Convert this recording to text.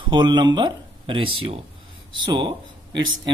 Whole number ratio. So its